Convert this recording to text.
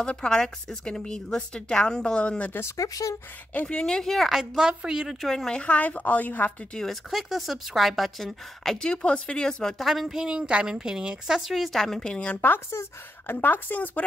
All the products is going to be listed down below in the description. If you're new here, I'd love for you to join my hive. All you have to do is click the subscribe button. I do post videos about diamond painting, diamond painting accessories, diamond painting unboxings, whatever.